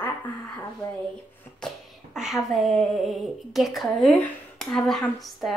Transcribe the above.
I have a gecko. I have a hamster.